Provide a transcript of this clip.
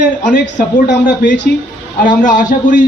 অনেক সাপোর্ট আমরা পেয়েছি আর আমরা আশা করি।